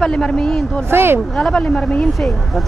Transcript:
اللي مرميين دول بقى؟ فين؟ الغلابة اللي مرميين فين؟